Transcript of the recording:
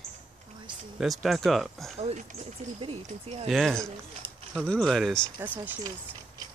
Oh, I see. Let's back up. Oh, it's itty bitty. You can see how itty bitty it is. How little that is. That's why she was.